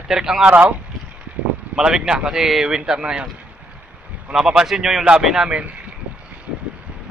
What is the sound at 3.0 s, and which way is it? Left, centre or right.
Speech, right.